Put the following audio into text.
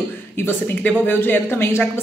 E você tem que devolver o dinheiro também, já que